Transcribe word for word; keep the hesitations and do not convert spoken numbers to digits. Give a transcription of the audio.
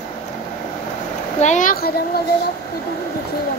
मैं यहाँ ख़त्म कर देगा, फिर तुम दिखेगा।